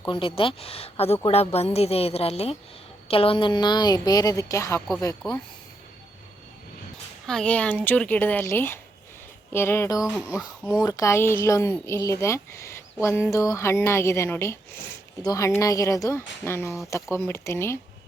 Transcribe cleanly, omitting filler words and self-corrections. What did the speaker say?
ಹಾಕ್ಕೊಂಡಿದ್ದೆ, ಅದು ಕೂಡ ಬಂದಿದೆ. ಇದರಲ್ಲಿ ಕೆಲವೊಂದನ್ನು ಬೇರೆದಕ್ಕೆ ಹಾಕ್ಕೋಬೇಕು. ಹಾಗೆ ಅಂಜೂರ ಗಿಡದಲ್ಲಿ 2-3 ಕಾಯಿ ಇಲ್ಲಿದೆ, ಒಂದು ಹಣ್ಣಾಗಿದೆ ನೋಡಿ. ಇದು ಹಣ್ಣಾಗಿರೋದು ನಾನು ತಕ್ಕೊಂಬಿಡ್ತೀನಿ.